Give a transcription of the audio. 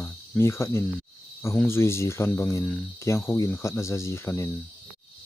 Mi khat in ahung jui ji lhon bangin kengkho in khat aja ji lhonin.